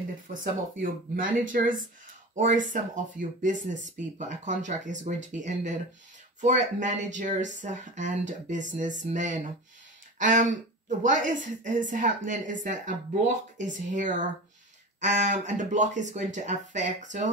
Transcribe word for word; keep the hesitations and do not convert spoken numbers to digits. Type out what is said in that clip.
Ended for some of your managers or some of your business people. A contract is going to be ended for managers and businessmen. Um, what is, is happening is that a block is here, um, and the block is going to affect.